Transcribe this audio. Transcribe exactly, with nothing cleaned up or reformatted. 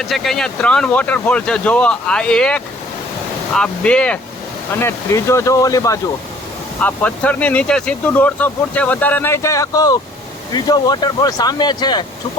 છે કે અહીંયા ત્રણ વોટરફોલ છે. જોવો, આ એક, આ બે અને ત્રીજો જો ઓલી બાજુ. આ પથ્થરની નીચે સીધું દોઢસો ફૂટ છે, વધારે નહીં જાય હકો. ત્રીજો વોટરફોલ સામે છે, છુપા.